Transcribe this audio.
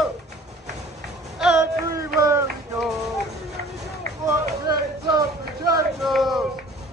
Everywhere we go, what shapes up the Changos.